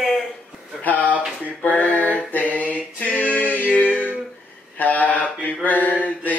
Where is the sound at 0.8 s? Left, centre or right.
Left.